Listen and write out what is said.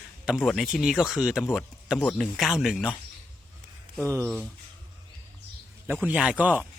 ตำรวจในที่นี้ก็คือตำรวจ191เนาะ เออ แล้วคุณยายก็